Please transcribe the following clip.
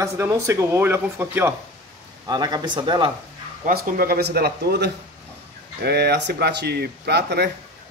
Graças a Deus não cegou o olho, olha como ficou aqui, ó. Na cabeça dela, quase comeu a cabeça dela toda. É a Sibrate prata, né?